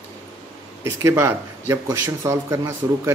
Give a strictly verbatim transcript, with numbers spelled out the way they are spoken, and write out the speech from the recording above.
इसके बाद जब क्वेश्चन सॉल्व करना शुरू करें।